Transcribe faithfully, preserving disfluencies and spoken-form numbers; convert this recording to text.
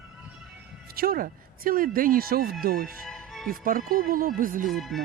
Вчора цілий день ішов дощ, і в парку було безлюдно.